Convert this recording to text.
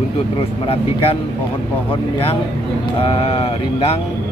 Untuk terus merapikan pohon-pohon yang rindang.